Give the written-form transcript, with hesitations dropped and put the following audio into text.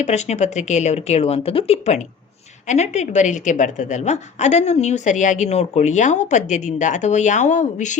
ಪ್ರಶ್ನೆ ಪತ್ರಿಕೆಯಲ್ಲಿ ಅವರು ಕೇಳುವಂಥದ್ದು ಟಿಪ್ಪಣಿ, ಅನೋಟೇಟ್ ಬರೀಲಿಕ್ಕೆ ಬರ್ತದಲ್ವ, ಅದನ್ನು ನೀವು ಸರಿಯಾಗಿ ನೋಡ್ಕೊಳ್ಳಿ. ಯಾವ ಪದ್ಯದಿಂದ ಅಥವಾ ಯಾವ ವಿಷಯ.